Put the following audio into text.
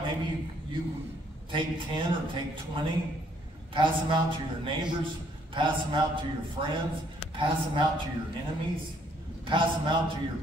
Maybe you take 10 or take 20, pass them out to your neighbors, pass them out to your friends, pass them out to your enemies, pass them out to your